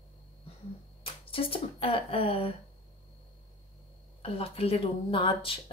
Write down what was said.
It's just like a little nudge.